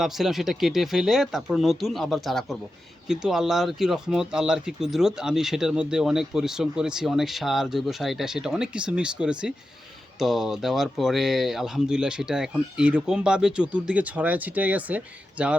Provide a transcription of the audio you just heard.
ভাবছিলাম সেটা কেটে ফেলে তারপর নতুন আবার চারা করব। কিন্তু আল্লাহর কি রহমত, আল্লাহর কি কুদরত, আমি সেটার মধ্যে অনেক পরিশ্রম করেছি, অনেক সার, জৈব সার, এটা সেটা অনেক কিছু মিক্স করেছি। তো দেওয়ার পরে আলহামদুলিল্লাহ সেটা এখন এইরকমভাবে চতুর্দিকে ছড়ায় ছিটে গেছে। যাওয়ার।